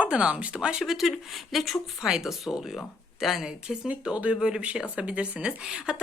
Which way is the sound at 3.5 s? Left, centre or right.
Centre.